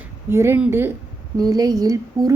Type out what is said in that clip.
இரண்டு நிலையில்.